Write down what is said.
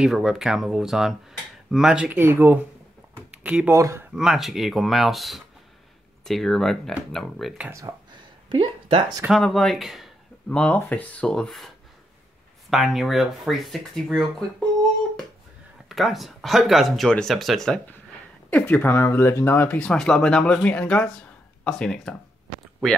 Favorite webcam of all time. Magic Eagle keyboard, Magic Eagle mouse, TV remote. No one really cares about. But yeah, that's kind of like my office sort of span your real 360 real quick. Boop. Guys, I hope you guys enjoyed this episode today. If you're a member of the Legendary, please smash the like button down below for me. And guys, I'll see you next time.